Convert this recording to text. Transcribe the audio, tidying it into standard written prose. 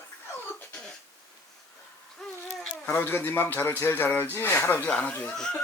할아버지가 네 맘 제일 잘 알지? 할아버지가 안아줘야 돼.